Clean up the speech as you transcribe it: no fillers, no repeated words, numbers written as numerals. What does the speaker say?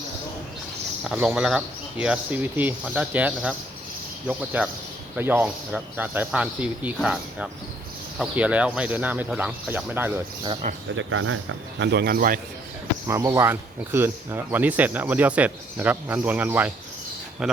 ลงมาแล้วครับเกียร์ CVT Honda Jazz นะครับ ยกมาจากระยองนะครับ การสายพาน CVT ขาดนะครับ เข้าเกียร์แล้วไม่เดินหน้าไม่ถอยหลังขยับไม่ได้เลยนะครับอ่ะเดี๋ยวจัดการให้ครับงานด่วนงานไว มาเมื่อวานกลางคืนนะครับวันนี้เสร็จนะวันเดียวเสร็จนะครับ งานด่วนงานไว